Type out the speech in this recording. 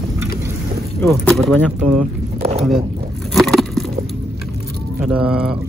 Oh, dapat banyak teman-teman. Kita lihat. Ada.